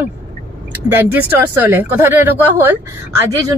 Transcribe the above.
ডেণ্টিষ্টৰ ওচৰলৈ। কথাটো এনেকুৱা হ'ল, আজি।